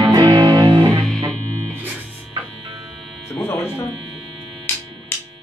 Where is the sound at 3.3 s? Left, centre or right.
Left.